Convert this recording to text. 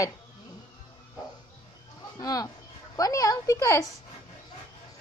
Oh. Kuha niya ang pikas.